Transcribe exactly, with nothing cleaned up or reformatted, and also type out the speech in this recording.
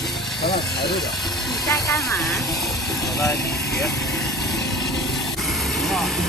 咱们排队的。你在干嘛？我在地铁。行啊。